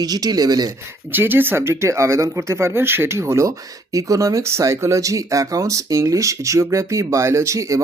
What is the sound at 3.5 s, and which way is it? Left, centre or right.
Speech, right.